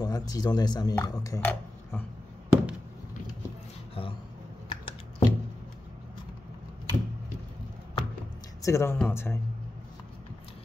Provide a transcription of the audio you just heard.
把它集中在上面也 OK，好，好，这个都很好拆。